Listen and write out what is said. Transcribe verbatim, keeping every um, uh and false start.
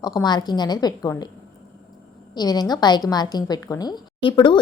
ఒక మార్కింగ్ అనేది పెట్టుకోండి. ఈ విధంగా పైకి మార్కింగ్ పెట్టుకొని ఇప్పుడు.